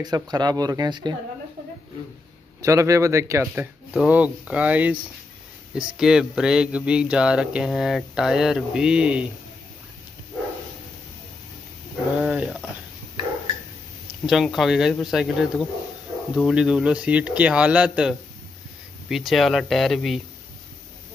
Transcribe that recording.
सब खराब हो रखे हैं इसके। चलो फिर वो देख के आते हैं। तो गाइस इसके ब्रेक भी जा रखे हैं, टायर भी। यार जंग खा गई गाइस साइकिल। देखो धूल ही धूल, सीट की हालत, पीछे वाला टायर भी।